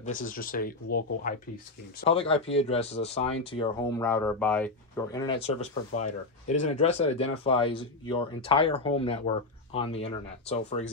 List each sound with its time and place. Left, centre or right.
0.0 s speech: left